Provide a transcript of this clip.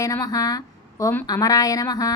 నమః. ఓం అమరాయ నమః.